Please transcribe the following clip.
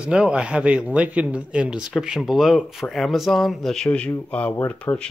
Know, I have a link in description below for Amazon that shows you where to purchase.